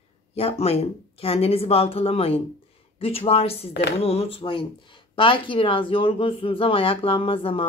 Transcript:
Yapmayın. Kendinizi baltalamayın. Güç var sizde, bunu unutmayın. Belki biraz yorgunsunuz ama ayaklanma zamanı.